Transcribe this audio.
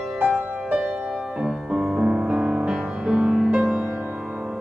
(no speech)